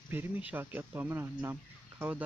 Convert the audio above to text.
පිරිමි ශාකයක් පමණක් නම් කවදා.